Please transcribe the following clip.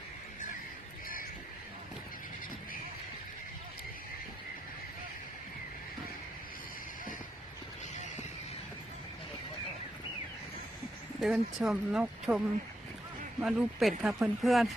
เดินชมนกชม มาดูเป็ดค่ะเพื่อนๆ